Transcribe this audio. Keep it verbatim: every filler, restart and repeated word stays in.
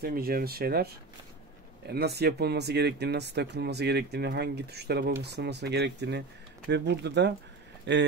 İstemeyeceğimiz şeyler. Nasıl yapılması gerektiğini, nasıl takılması gerektiğini, hangi tuşlara basılması gerektiğini ve burada da e,